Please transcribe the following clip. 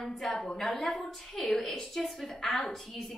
And double. Now level 2 is just without using